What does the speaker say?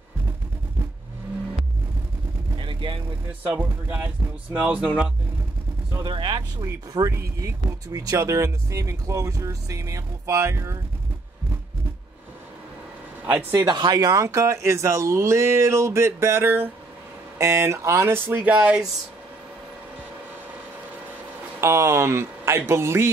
And again, with this subwoofer, guys, no smells, no nothing. So they're actually pretty equal to each other in the same enclosure, same amplifier. I'd say the Hyanka is a little bit better. And honestly, guys, I believe